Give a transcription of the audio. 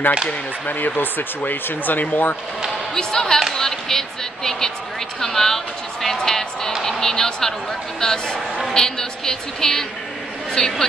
Not getting as many of those situations anymore? We still have a lot of kids that think it's great to come out, which is fantastic, and he knows how to work with us and those kids who can't. So he puts